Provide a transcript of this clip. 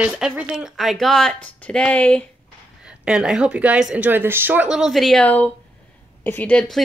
Is everything I got today, and I hope you guys enjoyed this short little video. If you did, please